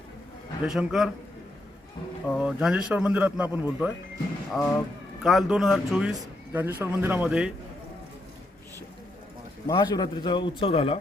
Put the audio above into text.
जयशंकर. झांजेश्वर मंदिरातून आपण बोलतोय. काल 2024 झांजेश्वर मंदिरामध्ये महाशिवरात्रीचा उत्सव झाला.